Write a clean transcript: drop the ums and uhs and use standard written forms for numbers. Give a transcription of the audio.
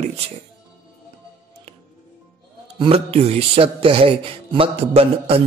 છે. મૃત્યુ હી સત્ય હૈ, મત બન.